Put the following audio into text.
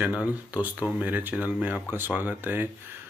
Channel. दोस्तों, मेरे channel में आपका स्वागत है।